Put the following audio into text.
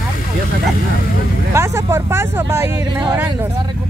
Empieza a caminar. Paso por paso va a ir mejorando.